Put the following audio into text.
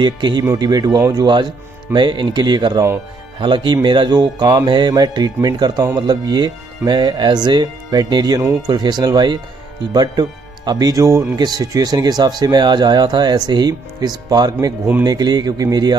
देख के ही मोटिवेट हुआ हूँ जो आज मैं इनके लिए कर रहा हूँ। हालांकि मेरा जो काम है, मैं ट्रीटमेंट करता हूँ, मतलब ये मैं as a veterinarian हूँ प्रोफेशनल भाई, बट अभी जो उनके सिचुएशन के हिसाब से मैं आज आया था ऐसे ही इस पार्क में घूमने के लिए, क्योंकि मेरी।